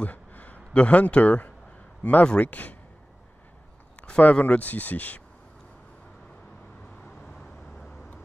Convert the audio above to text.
The Hunter Maverick 500cc.